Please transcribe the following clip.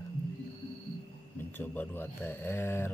Mencoba 2TR.